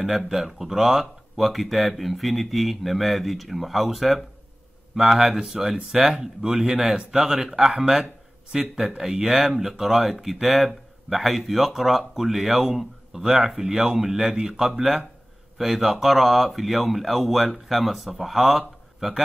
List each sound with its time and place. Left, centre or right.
0.0 s speech: centre
5.4 s speech: centre
7.9 s a sound: centre
8.7 s speech: centre